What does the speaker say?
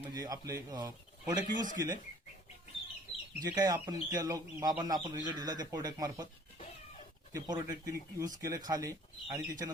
म्हणजे आपले product use केले. जे काही आपण त्या लोक बाबांना आपण रिझल्ट दिला त्या प्रोडक्ट मार्फत, ते प्रोडक्ट त्यांनी यूज केले, खाले आणि त्याच्यानंतर.